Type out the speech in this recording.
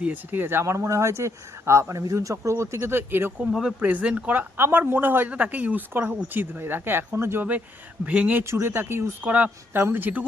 দিয়েছে, ঠিক আছে। আমার মনে হয় যে মানে মিঠুন চক্রবর্তীকে তো এরকমভাবে প্রেজেন্ট করা, আমার মনে হয় যে তাকে ইউজ করা উচিত ভাই। তাকে এখনও যেভাবে ভেঙে চুরে তাকে ইউজ করা, তার মধ্যে যেটুকু।